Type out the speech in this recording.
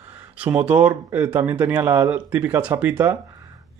Su motor también tenía la típica chapita.